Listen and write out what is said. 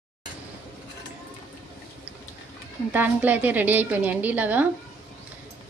తానికలు అయితే రెడీ అయిపోయినాయి అండి. ఇలాగా.